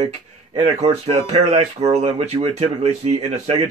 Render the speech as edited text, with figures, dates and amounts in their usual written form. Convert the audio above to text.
And of course the Paradise Squirrel, which you would typically see in a Sega.